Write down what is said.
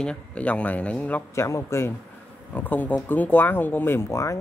Nhá. Cái dòng này đánh lóc chẽm ok, nó không có cứng quá, không có mềm quá nhá.